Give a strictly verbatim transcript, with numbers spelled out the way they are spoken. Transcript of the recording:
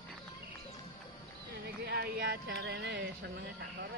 Ini iki Arya jarene senenge sak sore.